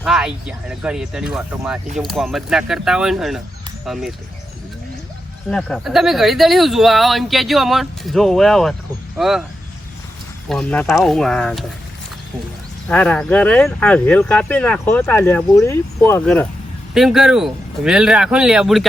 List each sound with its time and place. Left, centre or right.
0.0 s speech: centre
5.5 s speech: centre
10.5 s speech: centre
12.9 s speech: centre